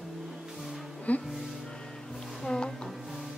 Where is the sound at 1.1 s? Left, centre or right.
Left.